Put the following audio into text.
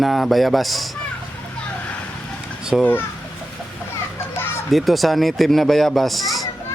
Na bayabas. So dito sa native na bayabas,